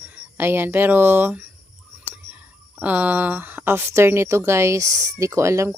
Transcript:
Ayan, pero after nito guys, di ko alam.